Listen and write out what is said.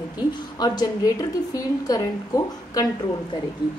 और जनरेटर की field current को कंट्रोल करेगी।